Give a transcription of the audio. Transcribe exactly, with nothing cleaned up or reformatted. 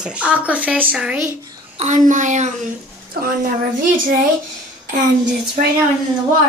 Aquafish, sorry, on my um on the review today, and it's right now in the water.